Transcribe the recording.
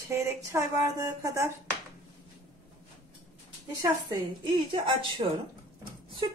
Çeyrek çay bardağı kadar nişastayı iyice açıyorum. Süt.